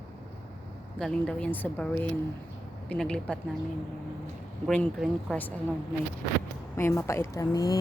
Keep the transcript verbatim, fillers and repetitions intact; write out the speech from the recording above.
Galing daw yan sa Bahrain. Pinaglipat namin. Green green grass alone. May may mapait kami.